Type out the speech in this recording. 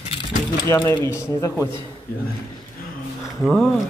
Возле пьяной вишни, заходь. А.